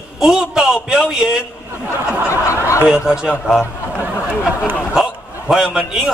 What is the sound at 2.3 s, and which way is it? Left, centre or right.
Speech, left.